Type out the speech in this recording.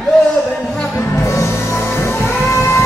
Love and happiness.